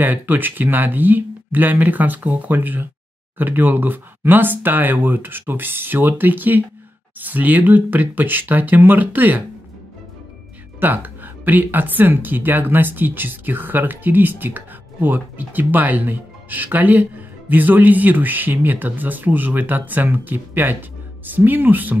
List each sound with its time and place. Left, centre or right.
0.0 s speech: right
10.8 s speech: right